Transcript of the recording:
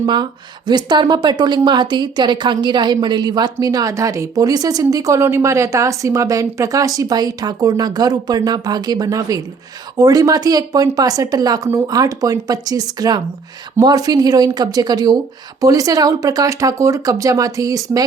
વિસ્તારમાં પેટ્રોલિંગમાં હતી ત્યારે ખાનગી રાહે મળેલી બાતમીના આધારે પોલીસે સિંધી કોલોનીમાં રહેતા સીમાબેન પ્રકાશજીભાઈ ઠાકોરના ઘર ઉપરના ભાગે બનાવેલ ઓરડીમાંથી 1.65 લાખનું 8.25 ગ્રામ મોર્ફિન હિરોઈન કબજે કર્યું. પોલીસે રાહુલ પ્રકાશ ઠાકોર કબજામાંથી સ્મેક.